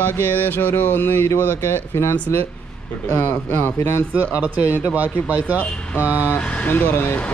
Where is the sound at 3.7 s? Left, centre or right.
Left.